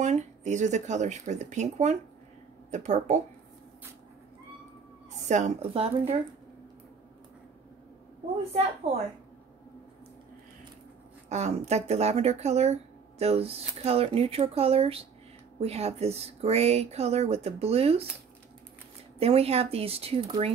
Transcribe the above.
One. These are the colors for the pink one, the purple, some lavender. What was that for? Like the lavender color, those color neutral colors. We have this gray color with the blues. Then we have these two green.